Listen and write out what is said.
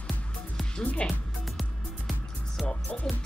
Okay. So, oh.